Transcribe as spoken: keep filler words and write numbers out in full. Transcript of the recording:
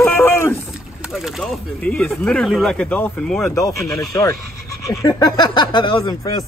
Like a dolphin. He is literally like a dolphin, more a dolphin than a shark. That was impressive.